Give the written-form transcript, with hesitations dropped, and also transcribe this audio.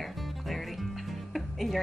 Clarity. In your